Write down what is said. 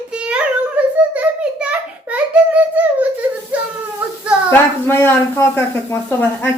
Diğer olmasa da biter. Ben de nasıl mısın? Ben kızıma yarın kalkar kalkmaz sabah.